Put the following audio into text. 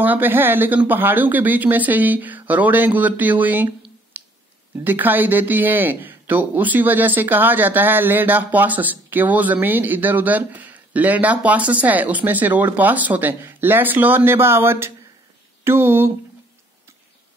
वहां पे है, लेकिन पहाड़ियों के बीच में से ही रोडें गुजरती हुई दिखाई देती है। तो उसी वजह से कहा जाता है land of passes, कि वो जमीन इधर उधर land of passes है, उसमें से रोड पास होते हैं। Let's learn about two।